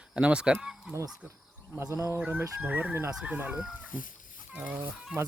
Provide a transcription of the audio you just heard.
नमस्कार. नमस्कार, माझं नाव रमेश भवर, मी नाशिकहून आलो. माझं